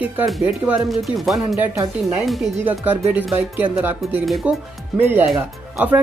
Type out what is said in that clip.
के कर्ब वेट के बारे में, जो कि 139 kg का कर्ब वेट इस बाइक के अंदर आपको देखने को मिल जाएगा। और फ्रेंड।